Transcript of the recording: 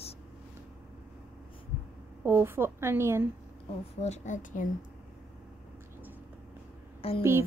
O for onion. O for onion. P.